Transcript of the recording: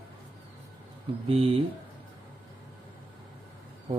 B.